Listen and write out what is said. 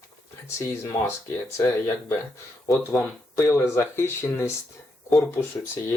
цій змазки. Це якби от вам пилезахищеність корпусу цієї.